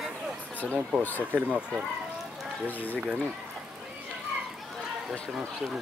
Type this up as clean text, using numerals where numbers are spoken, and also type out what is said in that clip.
צלם פה, תסתכל מאחור. יש לזה גנים. יש לנו עכשיו.